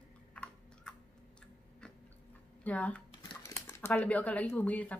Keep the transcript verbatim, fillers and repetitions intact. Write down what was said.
Ya, akan lebih oke lagi bumbunya.